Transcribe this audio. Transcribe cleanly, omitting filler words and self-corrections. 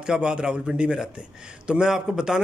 रावलपिंडी में रहते हैं। तो मैं आपको बताना।